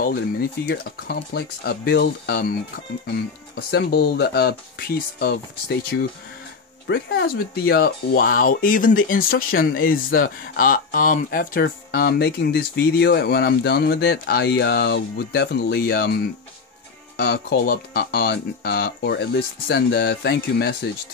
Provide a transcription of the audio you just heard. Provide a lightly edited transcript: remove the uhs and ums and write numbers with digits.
Call it a minifigure, a complex, a build, assembled a piece of statue. BrickHeadz with the wow, even the instruction is after making this video, when I'm done with it, I would definitely call up on or at least send a thank you message.